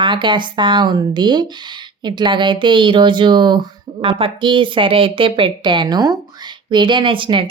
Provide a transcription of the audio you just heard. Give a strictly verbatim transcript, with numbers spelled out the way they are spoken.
ఆకేస్తా ఉంది. ఇట్లాగైతే ఈరోజు పాపకి సరే అయితే పెట్టాను. వీడియో నచ్చినట్లు.